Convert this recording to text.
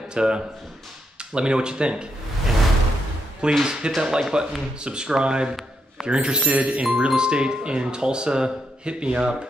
Let me know what you think. And please hit that like button, subscribe. If you're interested in real estate in Tulsa, hit me up.